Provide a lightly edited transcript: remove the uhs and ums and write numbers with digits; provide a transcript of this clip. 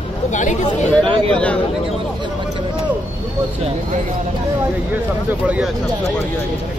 तो गाड़ी किसकी है? ये सबसे बढ़िया, सबसे बढ़िया।